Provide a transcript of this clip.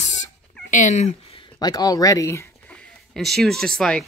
And like already. And she was just like,